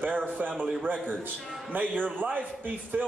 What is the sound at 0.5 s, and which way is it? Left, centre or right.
Speech, centre.